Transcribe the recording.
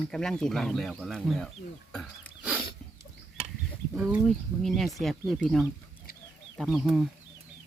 กำลังสิถาม ล่างแล้วก็ล่างแล้ว อุ้ยบ่มีแน่เสียบคือพี่น้องตำบักหุ่ง